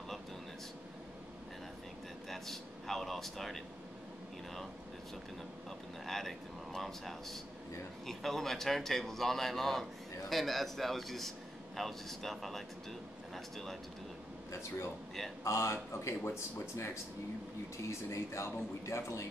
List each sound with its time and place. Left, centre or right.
2.2 s speech: centre
6.0 s a man's voice: centre
15.4 s speech: left